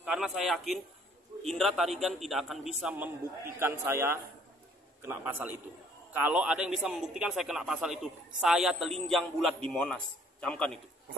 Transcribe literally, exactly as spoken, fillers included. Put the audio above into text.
Karena saya yakin Indra Tarigan tidak akan bisa membuktikan saya kena pasal itu. Kalau ada yang bisa membuktikan saya kena pasal itu, saya telinjang bulat di Monas. Camkan itu.